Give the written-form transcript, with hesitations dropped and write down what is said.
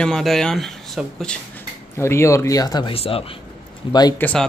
मादायान सब कुछ। और ये और लिया था भाई साहब बाइक के साथ।